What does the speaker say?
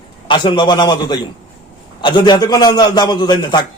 আসেন বাবা নামাজও যাইম। আর যদি হাতে কোনো নামাজও যাই না থাক।